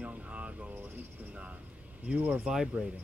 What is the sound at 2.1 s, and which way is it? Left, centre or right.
Speech, right.